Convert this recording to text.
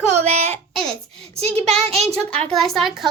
Ve Evet. Çünkü ben en çok arkadaşlar.